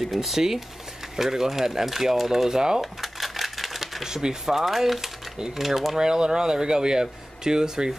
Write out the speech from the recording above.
You can see, we're going to go ahead and empty all those out. There should be 5. You can hear one rattling around. There we go. We have 2, 3,